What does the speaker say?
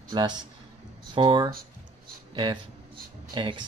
Plus 4fx.